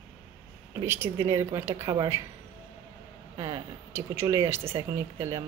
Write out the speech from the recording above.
বৃষ্টির দিনে এরকম একটা খাবার, হ্যাঁ, টিপু চলেই আসতেছে এখন। তাহলে।